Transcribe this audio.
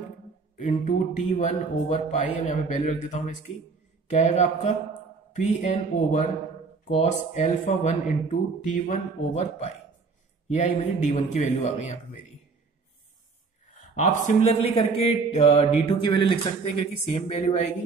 Into T1 over pi. अब यहाँ पे वैल्यू रख देता हूँ इसकी, क्या आएगा आपका P N over cos alpha 1 into T1 over pi. ये आई मेरी D1 की वैल्यू आ गई यहाँ पे मेरी। आप सिमिलरली करके D2 की वैल्यू लिख सकते हैं क्योंकि सेम वैल्यू आएगी।